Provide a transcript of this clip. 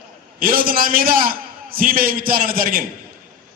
ఈరోజు నా మీద సిబిఐ విచారణ జరిగింది.